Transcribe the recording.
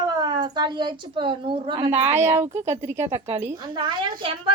காலி ஆயிடுச்சு. இப்போ 100 ரூபா. அந்த ஆயாவுக்கு கத்திரிக்காய் தக்காளி. அந்த ஆயாவுக்கு 80.